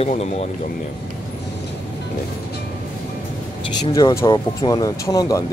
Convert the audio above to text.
100원 넘어가는 게 없네요. 네. 심지어 저 복숭아는 1,000원도 안 돼요.